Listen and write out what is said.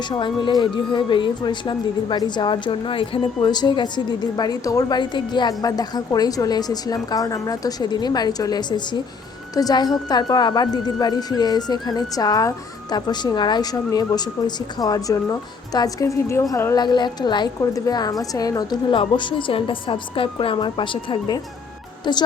সবাই মিলে রেডি হয়ে বেরিয়ে পড়েছিলাম দিদির বাড়ি যাওয়ার জন্য। আর এখানে পৌঁছে গেছি দিদির বাড়ি। তো ওর বাড়িতে গিয়ে একবার দেখা করেই চলে এসেছিলাম, কারণ আমরা তো সেদিনই বাড়ি চলে এসেছি। তো যাই হোক, তারপর আবার দিদির বাড়ি ফিরে এসে এখানে চা, তারপর সিঙ্গারা এসব নিয়ে বসে পড়েছি খাওয়ার জন্য। তো আজকের ভিডিও ভালো লাগলে একটা লাইক করে দেবে, আর আমার চ্যানেল নতুন হলে অবশ্যই চ্যানেলটা সাবস্ক্রাইব করে আমার পাশে থাকবে। তো।